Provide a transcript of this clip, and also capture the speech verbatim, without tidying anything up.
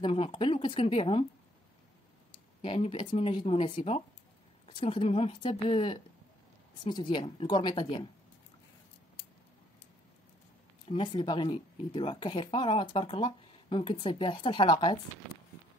كنخدمهم قبل وكنت كنبيعهم يعني باثمنه جد مناسبة، كنت كنخدمهم حتى ب سميتو ديالهم، الكورميطه ديالهم. الناس اللي باغيين يديروها كحرفه راه تبارك الله ممكن تصايب بها حتى الحلقات.